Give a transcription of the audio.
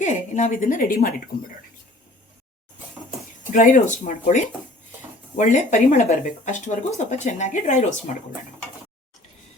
ನಾವು ಇದನ್ನು ರೆಡಿ ಮಾಡಿ ಇಟ್ಕೊಂಡ್ಬಿಡೋಣ. ಡ್ರೈ ರೋಸ್ಟ್ ಮಾಡ್ಕೊಳ್ಳಿ. ಒಳ್ಳೆ ಪರಿಮಳ ಬರಬೇಕು, ಅಷ್ಟವರೆಗೂ ಸ್ವಲ್ಪ ಚೆನ್ನಾಗಿ ಡ್ರೈ ರೋಸ್ಟ್ ಮಾಡ್ಕೊಳ್ಳೋಣ.